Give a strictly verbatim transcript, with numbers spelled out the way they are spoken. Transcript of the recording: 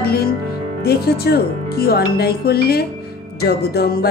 লাগলেন, দেখেছ কি অন্যায় করলে? জগদম্বা।